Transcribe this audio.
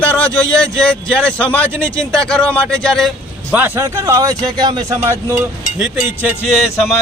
ઉતારવા જોઈએ, જે જ્યારે સમાજની ચિંતા કરવા માટે જ્યારે ભાષણ કરવા આવે છે કે અમે સમાજનું હિત ઈચ્છે છીએ, સમાજ.